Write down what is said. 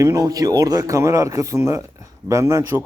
Emin ol ki orada kamera arkasında benden çok.